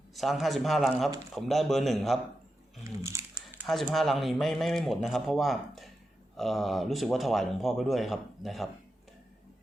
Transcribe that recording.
สร้าง 55 ลังครับ ผมได้เบอร์1ครับ55 ลังนี้ไม่หมดนะครับ เพราะว่า รู้สึกว่าถวายหลวงพ่อไปด้วยครับนะครับ